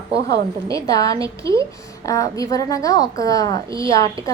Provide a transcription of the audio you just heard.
అపోహ ఉంటుంది. దానికి వివరణగా ఒక ఈ ఆర్టికల్.